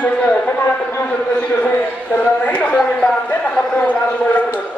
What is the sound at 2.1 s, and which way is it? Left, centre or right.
A man's voice, centre.